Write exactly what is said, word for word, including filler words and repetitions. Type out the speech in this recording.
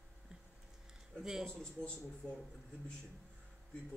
It's The- also responsible for inhibition people.